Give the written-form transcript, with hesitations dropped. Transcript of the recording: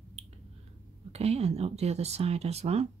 Okay, and up the other side as well.